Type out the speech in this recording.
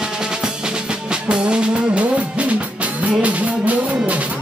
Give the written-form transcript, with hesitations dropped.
To na wozy nie zabiorą.